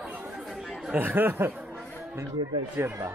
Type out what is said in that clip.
明天再见吧。